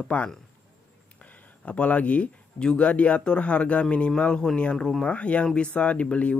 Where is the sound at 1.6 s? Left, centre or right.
Left.